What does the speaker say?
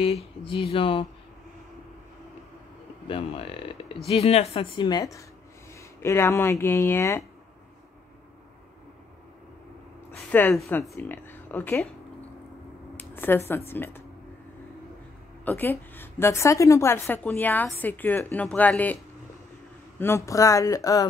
Dizon, 19 santimèt. E la mwen genyen 16 santimèt. Ok? 16 santimèt. Ok? Donk sa ke nou pral fè kounya, se ke nou pral.